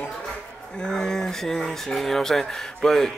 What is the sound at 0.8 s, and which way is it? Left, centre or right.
Speech, centre.